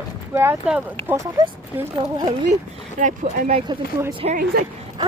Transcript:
We're at the post office doing the Halloween, and my cousin pulled his hair, and he's like,